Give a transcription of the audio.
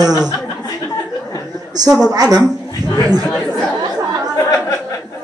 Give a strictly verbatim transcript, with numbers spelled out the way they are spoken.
ሰብ ኣብ ዓለም።